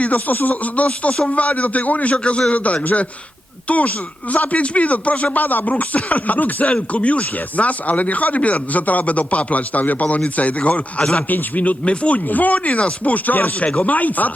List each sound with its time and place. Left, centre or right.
0.0 s speech: left
1.1 s speech: centre
1.4 s speech: left
11.3 s speech: left